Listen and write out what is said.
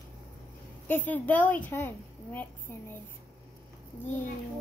This is Billy 10. Rexon is.